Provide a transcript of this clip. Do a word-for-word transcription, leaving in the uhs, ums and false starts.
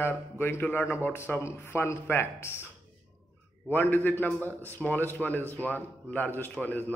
Are going to learn about some fun facts. One digit number, smallest one is one, largest one is nine.